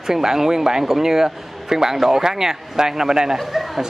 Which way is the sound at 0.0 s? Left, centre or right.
Centre.